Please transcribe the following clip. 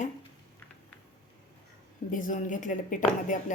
भिजवून घेतलेल्या पिठामध्ये आपल्याला.